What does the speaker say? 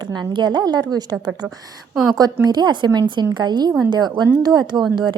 ನನಗೆ ಅಲ್ಲ, ಎಲ್ಲರಿಗೂ ಇಷ್ಟಪಟ್ಟರು. ಕೊತ್ತಂಬರಿ, ಹಸಿಮೆಣಸಿನ್ಕಾಯಿ ಒಂದು ಅಥವಾ ಒಂದೂವರೆ.